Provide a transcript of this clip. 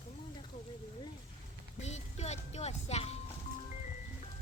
1997.